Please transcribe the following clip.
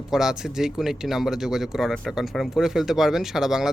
করা আছে, যেই কোনো একটি নাম্বারে যোগাযোগ করে অর্ডারটা কনফার্ম করে ফেলতে পারবেন। সারা বাংলাদেশ।